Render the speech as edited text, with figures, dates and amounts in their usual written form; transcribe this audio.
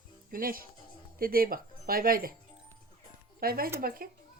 Güneş. Dedeye bak. Bay bay de. Bay bay de bakayım.